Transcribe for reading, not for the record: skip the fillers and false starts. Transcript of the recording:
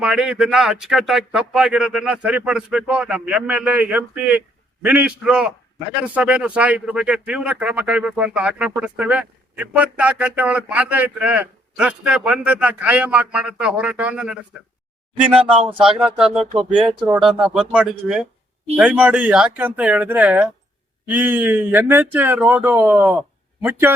ಮಾಡಿ ಇದನ್ನ ಅಚ್ಚುಕಟ್ಟಾಗಿ ತಪ್ಪಾಗಿರೋದನ್ನ ಸರಿಪಡಿಸಬೇಕು. ನಮ್ಮ MLA, MP, minister, ನಗರಸಭೆನೂ ಸಹ ಇದ್ರ ಬಗ್ಗೆ ತೀವ್ರ ಕ್ರಮ ಕೈಬೇಕು ಅಂತ ಆಗ್ರಹ ಪಡಿಸ್ತೇವೆ. 24 ಗಂಟೆ ಒಳಗೆ ಮಾಡದೇ ಇದ್ರೆ ರಸ್ತೆ ಬಂದನ್ನ ಕಾಯಂ ಆಗಿ ಮಾಡಂತ ಹೋರಾಟವನ್ನು ನಡೆಸ್ತೇವೆ. ದಿನ ನಾವು ಸಾಗರ ತಾಲೂಕು BH road ಅನ್ನ ಬಂದ್ ಮಾಡಿದ್ವಿ. ದಯಮಾಡಿ ಯಾಕಂತ ಹೇಳಿದ್ರೆ ಈ NHA road ಮುಖ್ಯ.